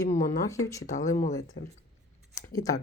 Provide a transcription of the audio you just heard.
Монахів читали молитви. І так,